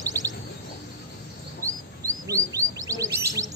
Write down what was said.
(no speech)